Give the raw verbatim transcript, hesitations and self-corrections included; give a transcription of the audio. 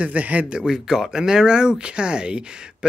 Of the head that we've got, and they're okay, but